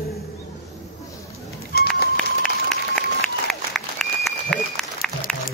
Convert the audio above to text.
はい。